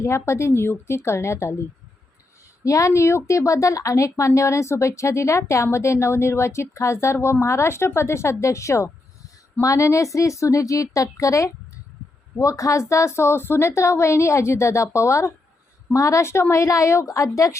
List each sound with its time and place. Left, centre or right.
0.0 s a woman's voice: left
2.6 s a woman's voice: left